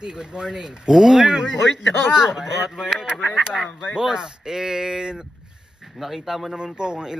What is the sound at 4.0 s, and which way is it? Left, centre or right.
A man's voice, right.